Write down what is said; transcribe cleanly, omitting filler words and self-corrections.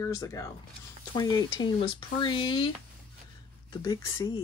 Years ago. 2018 was pre the big C.